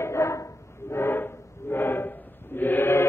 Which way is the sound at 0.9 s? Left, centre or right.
Left.